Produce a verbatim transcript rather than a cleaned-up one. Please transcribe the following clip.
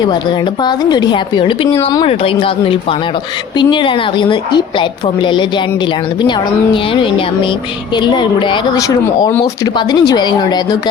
ഭാരത് കണ്ടു. അപ്പോൾ അതിന്റെ ഒരു ഹാപ്പിയുണ്ട്. പിന്നെ നമ്മുടെ ട്രെയിൻ കാത്തു നിൽപ്പാണ് കേട്ടോ. പിന്നീടാണ് അറിയുന്നത് ഈ പ്ലാറ്റ്ഫോമിലല്ല, രണ്ടിലാണെന്ന്. പിന്നെ അവിടെ നിന്ന് ഞാനും എന്റെ അമ്മയും എല്ലാവരും കൂടെ ഏകദേശം ഒരു ഓൾമോസ്റ്റ് ഒരു പതിനഞ്ച് പേരെങ്കിലും ഉണ്ടായിരുന്നു.